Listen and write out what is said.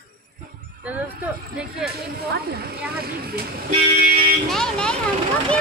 तो दोस्तों देखिए इनको यहाँ दिख गए। नहीं नहीं, हमको।